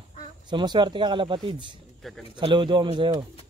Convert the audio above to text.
So maswerte ka, kalapatids. Saludo kami sa'yo.